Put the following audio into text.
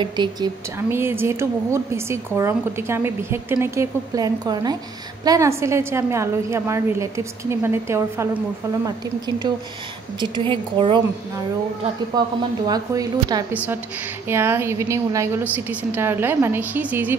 Birthday gift. আমি যিহেতু বহুত বেছি গৰম, গতিকে আমি বিশেষ তেনেকৈ একো প্লেন কৰা নাই। প্লেন আছিলে যে আমি আলহী, আমাৰ ৰিলেটিভছখিনি, মানে তেওঁৰ ফালৰ, মোৰ ফালৰ মাতিম, কিন্তু যিটোহে গৰম আৰু ৰাতিপুৱা অকণমান দোৱা কৰিলোঁ। তাৰপিছত এয়া ইভিনিং ওলাই গ'লোঁ চিটি চেণ্টাৰলৈ, মানে সি যি যি।